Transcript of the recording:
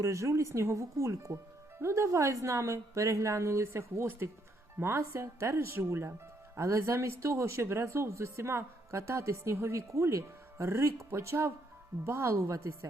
Рижулі снігову кульку. "Ну, давай з нами", переглянулися Хвостик, Мася та Рижуля. Але замість того, щоб разом з усіма катати снігові кулі, Рик почав балуватися.